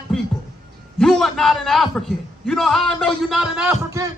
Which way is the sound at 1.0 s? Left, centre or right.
Centre.